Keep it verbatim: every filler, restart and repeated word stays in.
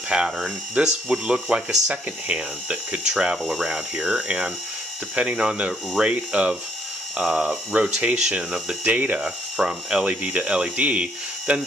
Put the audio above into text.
Pattern, this would look like a second hand that could travel around here, and depending on the rate of uh, rotation of the data from L E D to L E D, then